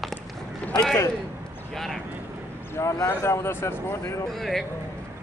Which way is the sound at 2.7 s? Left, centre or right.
Left.